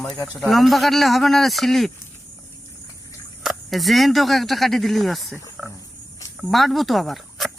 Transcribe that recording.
লম্বা কাটলে হবে না রে, স্লিপ। যেহেন তোকে একটা কাটিয়ে দিলেই হচ্ছে, বাটবো তো আবার।